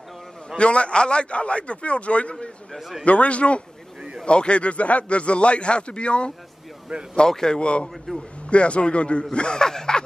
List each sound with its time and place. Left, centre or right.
0.6 s a man's voice: left
2.7 s a man's voice: centre
3.1 s a man's voice: left
6.9 s speech: right
7.2 s a man's voice: centre
7.5 s a man's voice: left
9.6 s a sound: left